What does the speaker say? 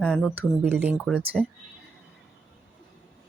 নতুন বিল্ডিং করেছে।